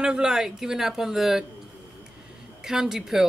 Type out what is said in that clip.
Kind of like giving up on the candy pearl.